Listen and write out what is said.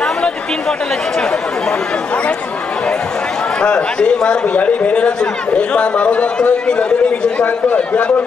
तीन बॉटल। हा, से मार याडी भेनेना एक बार मारो जात की नंदिनी विशेषांक, जे आपण।